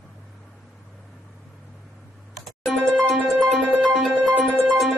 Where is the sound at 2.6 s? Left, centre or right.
Centre.